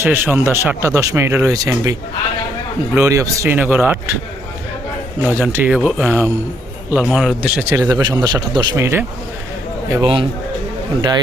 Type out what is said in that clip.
সন্ধ্যা 7টা 10 মিনিটে রয়েছে MV glory of Srinagar 8। নৌযানটি লালমোহনের উদ্দেশ্যে ছেড়ে যাবে সন্ধ্যা 7টা 10 মিনিটে এবং।